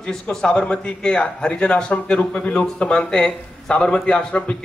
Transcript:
जिसको साबरमती के हरिजन आश्रम के रूप में भी लोग मानते हैं, साबरमती आश्रम भी।